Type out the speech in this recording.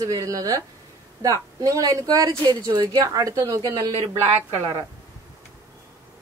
വരുന്നത്. ഇതാ നിങ്ങൾ എൻക്വയറി ചെയ്ത് ചോദിക്കുക. അടുത്ത് നോക്കിയാൽ നല്ലൊരു ബ്ലാക്ക് കളറ്.